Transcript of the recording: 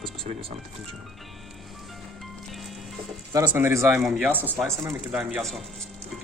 Безпосередньо саме таким чином. Зараз ми нарізаємо м'ясо слайсами, ми кидаємо м'ясо.